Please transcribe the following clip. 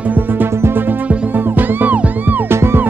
(no speech)